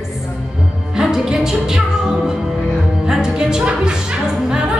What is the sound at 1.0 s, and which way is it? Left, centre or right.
Music, centre.